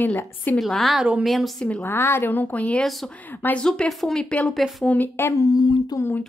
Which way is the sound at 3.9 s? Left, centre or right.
Centre.